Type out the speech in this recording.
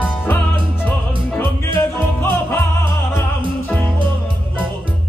산천 경계 좋고 바람 시원한 곳.